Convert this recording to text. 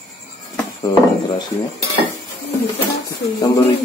So, ini terasinya. Campur.